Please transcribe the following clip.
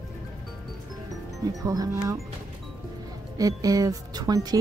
Let me pull him out. It is 20.